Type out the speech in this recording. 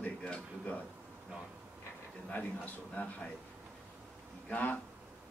哋嘅佢個人大聯合所呢，係而家。